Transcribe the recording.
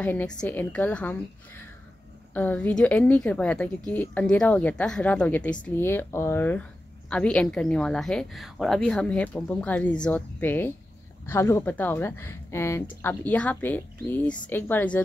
है next day and कल हम वीडियो एंड नहीं कर पाया था क्योंकि अंधेरा हो गया था, रात हो गया था इसलिए, और अभी एंड करने वाला है। और अभी हम हैं पम्पम का रिजॉर्ट पे, आप लोगों को पता होगा। एंड अब यहाँ पे प्लीज़ एक बार।